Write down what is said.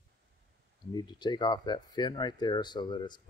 I need to take off that fin right there so that it's